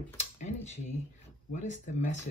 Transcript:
Energy, what is the message?